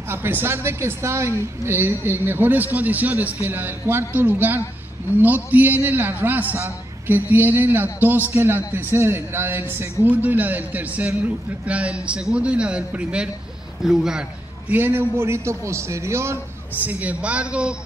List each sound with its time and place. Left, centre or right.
0.1 s a man's voice: right; by 14.2 s centre
14.7 s a man's voice: right
16.7 s a man's voice: right